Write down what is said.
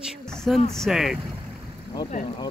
Sunset.